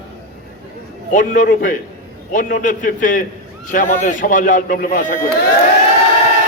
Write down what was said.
অন্য রূপে, অন্য নেতৃত্বে সে আমাদের সমাজে আসবে বলে আমরা আশা করি।